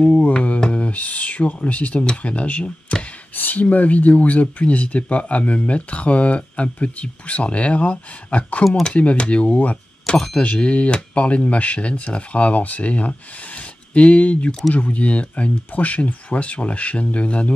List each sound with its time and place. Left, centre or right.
0.6 s speech: left
3.3 s a sound: left
3.6 s speech: left